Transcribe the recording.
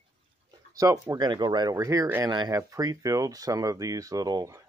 So we're going to go right over here, and I have pre-filled some of these little